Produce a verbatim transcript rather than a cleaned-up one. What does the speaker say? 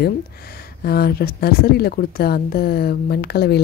நர்சரியில் கொடுத்த அந்த மண்கலவையில்.